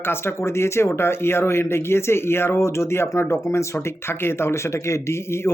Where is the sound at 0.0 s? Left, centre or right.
Left.